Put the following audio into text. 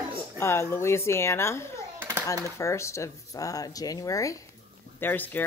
Louisiana on the 1st of January. There's Gary.